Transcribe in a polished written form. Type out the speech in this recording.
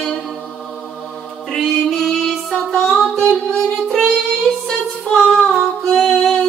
Trimis-a Tatăl în trei să-ți facă.